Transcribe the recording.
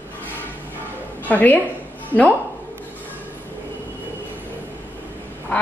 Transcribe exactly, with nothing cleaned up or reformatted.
पकड़िए। नो।